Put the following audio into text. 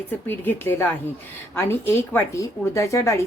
पीठ घेतलेलं आहे आणि एक वाटी उडदाच्या डाळी.